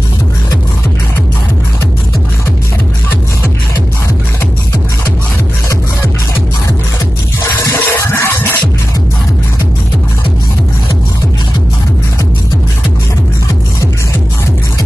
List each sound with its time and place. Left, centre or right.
7.6 s music: left